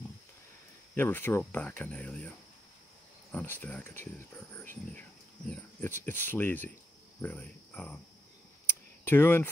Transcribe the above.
You ever throw bacchanalia on a stack of cheeseburgers? And you know, it's sleazy, really. 2 and